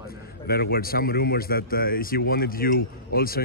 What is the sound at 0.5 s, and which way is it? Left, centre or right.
Speech, left.